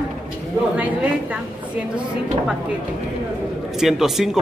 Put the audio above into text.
Una isleta, 105 paquetes. 105.